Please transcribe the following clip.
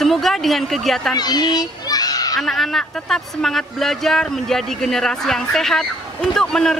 Semoga dengan kegiatan ini anak-anak tetap semangat belajar, menjadi generasi yang sehat untuk meneruskan.